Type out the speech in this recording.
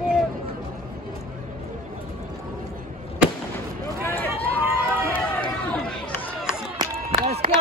Let's go.